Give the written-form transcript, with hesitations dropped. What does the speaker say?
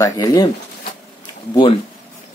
गर्दाखेरि बोन।